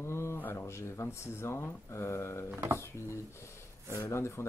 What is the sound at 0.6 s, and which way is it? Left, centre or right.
Speech, left.